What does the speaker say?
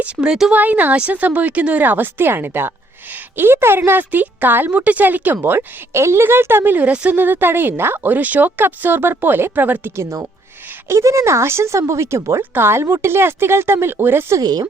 മൃദുവായി നാശം സംഭവിക്കുന്ന ഒരു അവസ്ഥയാണിത്. ഈ തരുണാസ്ഥി കാൽമുട്ട് ചലിക്കുമ്പോൾ എല്ലുകൾ തമ്മിൽ ഉരസുന്നത് തടയുന്ന ഒരു ഷോക്ക് അബ്സോർബർ പോലെ പ്രവർത്തിക്കുന്നു. ഇതിന് നാശം സംഭവിക്കുമ്പോൾ കാൽമുട്ടിലെ അസ്ഥികൾ തമ്മിൽ ഉരസുകയും